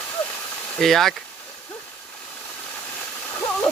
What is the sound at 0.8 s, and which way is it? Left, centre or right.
Speech, centre.